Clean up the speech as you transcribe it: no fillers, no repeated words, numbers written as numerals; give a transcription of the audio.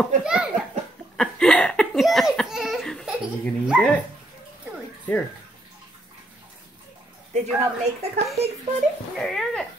Are you gonna eat it? Here. Did you help make the cupcakes, buddy?